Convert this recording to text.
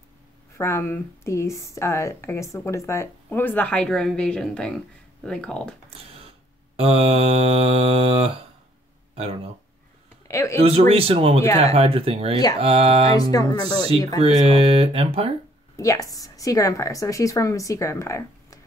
From these, I guess, what is that? What was the Hydra invasion thing that they called? I don't know. It was a recent one with the Cap Hydra thing, right? Yeah. I just don't remember what the event was called. Secret Empire? Yes, Secret Empire. So she's from Secret Empire.